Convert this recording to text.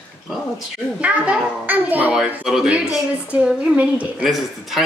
Oh, that's true. I'm Davis. My wife, little Davis. You're Davis too. You're mini Davis. And this is the tiny.